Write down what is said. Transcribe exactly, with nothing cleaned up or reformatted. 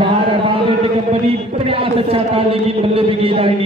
बाहर अरबाज कंपनी प्रयास अच्छा था, लेकिन बल्ले पे गेंद आई।